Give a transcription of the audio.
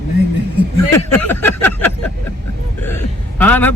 नहीं। हाँ ना।